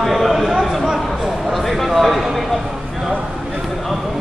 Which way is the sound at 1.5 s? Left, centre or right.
Centre.